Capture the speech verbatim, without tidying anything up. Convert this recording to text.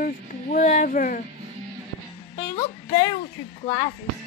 Whatever. They look better with your glasses.